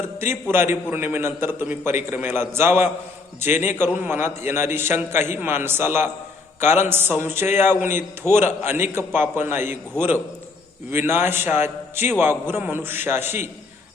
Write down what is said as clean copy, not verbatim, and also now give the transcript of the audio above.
त्रिपुरारी पौर्णिमेनंतर तुम्ही परिक्रमेला जावा, जेणेकरून मनात येणारी शंका ही माणसाला, कारण संशयाउनी थोर अनेक पाप नाही घोर, विनाशाची वाघूर मनुष्याशी.